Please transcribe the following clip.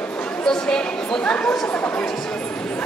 そしてご担当者様ご自身。